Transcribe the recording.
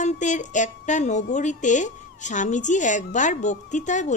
একটা নগরীতে স্বামীজি একবার বক্তৃতায়।